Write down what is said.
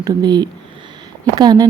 ఉంటుంది. ఇక.